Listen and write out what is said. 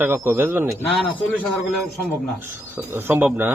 টাকা কই বেচবেন নাকি? না না, 40,000 করলে সম্ভব না। সম্ভব না।